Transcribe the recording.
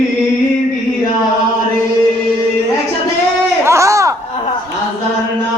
গিয়া রে। একসাথে। হাজার।